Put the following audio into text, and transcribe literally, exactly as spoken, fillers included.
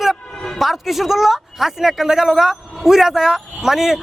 ভারত কিশোর করলো, হাসিনা কান্দা গেল গা উইরা যায় মানে।